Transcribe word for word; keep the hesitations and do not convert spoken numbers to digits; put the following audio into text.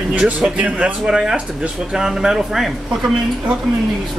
Just hooking, that's what I asked him, just hooking on the metal frame. Hook them in, hook them in these.